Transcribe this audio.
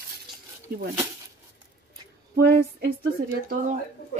Y bueno, pues esto sería todo.